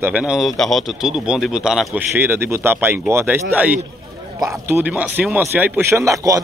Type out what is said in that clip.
Tá vendo? O garroto tudo bom de botar na cocheira, de botar pra engorda, é isso daí. Pra tudo, e mansinho, mansinho, aí puxando na corda.